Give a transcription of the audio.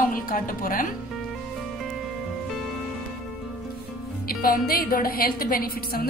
உங்களுக்கு காட்ட போகிறேன். இப்போ வந்து இதோட ஹெல்த் பெனிஃபிட்ஸை வந்து